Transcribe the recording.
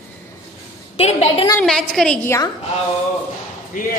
तेरे बेड नाल मैच करेगी। हाँ। आओ। ठीक है।